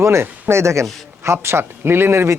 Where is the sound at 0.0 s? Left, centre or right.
Right.